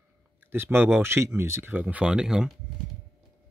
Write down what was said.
This mobile sheet music, if I can find it. Hang on.